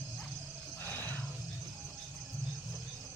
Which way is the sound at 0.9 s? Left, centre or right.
Left.